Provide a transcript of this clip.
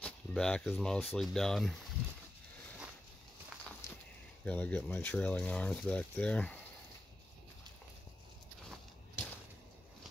Back is mostly done. Gonna get my trailing arms back there.